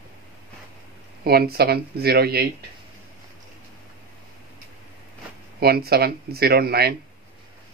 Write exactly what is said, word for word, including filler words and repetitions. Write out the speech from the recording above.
One seven zero eight, one seven zero nine.